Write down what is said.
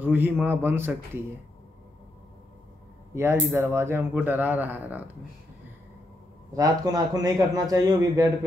रूही माँ बन सकती है। यार ये दरवाजा हमको डरा रहा है रात में। रात को नाखून नहीं कटना चाहिए, वो भी बेड पे।